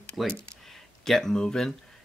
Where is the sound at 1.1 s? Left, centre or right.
Centre.